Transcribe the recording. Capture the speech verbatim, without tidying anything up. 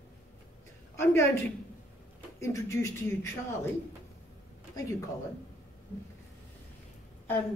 I'm going to introduce to you Charlie. Thank you, Colin. And